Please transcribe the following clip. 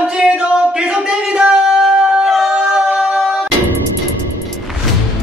주에도 계속됩니다.